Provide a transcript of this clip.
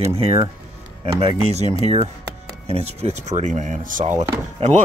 Here and magnesium here, and it's pretty, man. It's solid. And look.